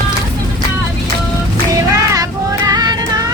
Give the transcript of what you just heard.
સમજાવ્યો. શિવા પુરાણનો.